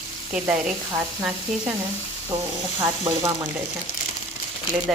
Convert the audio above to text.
કે ડાયરેક્ટ હાથ નાખીએ છીએ ને તો હાથ બળવા માંડે છે, એટલે.